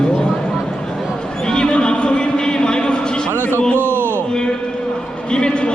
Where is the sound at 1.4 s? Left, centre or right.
Left.